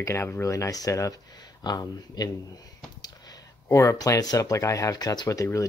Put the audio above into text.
You're gonna have a really nice setup, or a planted setup like I have, 'cause that's what they really